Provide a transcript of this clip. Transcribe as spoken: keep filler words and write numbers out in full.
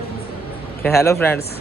Hello friends.